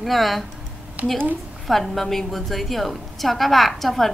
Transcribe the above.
Là những phần mà mình muốn giới thiệu cho các bạn trong phần.